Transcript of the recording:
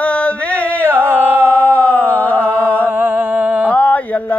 ويا. آيل.